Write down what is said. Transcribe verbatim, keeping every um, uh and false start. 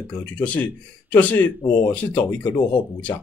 格局，就是就是我是走一个落后补涨。